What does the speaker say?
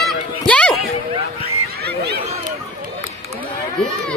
แย่ง